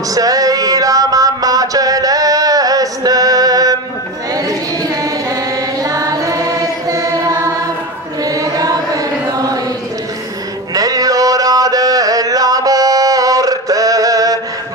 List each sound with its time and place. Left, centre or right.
0.1 s music: right
4.3 s carnatic music: right
8.2 s chant: right
10.7 s chant: right